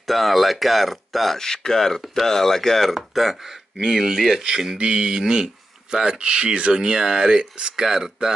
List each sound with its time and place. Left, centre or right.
0.0 s speech: centre
1.4 s speech: centre
3.7 s speech: centre
6.7 s speech: centre